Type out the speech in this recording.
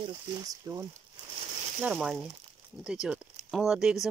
В принципе, он нормальный. Вот эти вот молодые экземпляры.